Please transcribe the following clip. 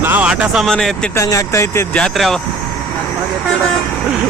ನಾವು ಆಟ ಸಾಮಾನು ಎತ್ತಿಟ್ಟಂಗ ಆಗ್ತೈತಿ ಜಾತ್ರೆ.